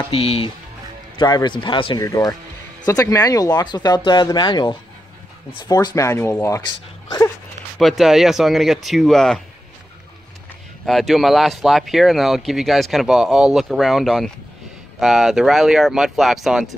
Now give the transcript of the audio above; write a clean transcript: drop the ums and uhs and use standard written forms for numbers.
The driver's and passenger door. So it's like manual locks without the manual. It's forced manual locks. But yeah, so I'm gonna get to doing my last flap here, and I'll give you guys kind of a all look around on the RalliArt mud flaps on